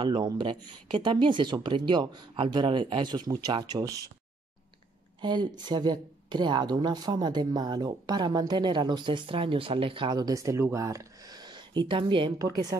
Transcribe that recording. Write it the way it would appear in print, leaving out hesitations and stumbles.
Al hombre, que también se sorprendió al ver a esos muchachos. Él se había creado una fama de malo para mantener a los extraños alejados de este lugar, y también porque se